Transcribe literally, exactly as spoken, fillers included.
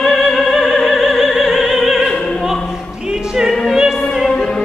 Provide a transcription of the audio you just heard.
Di celeste.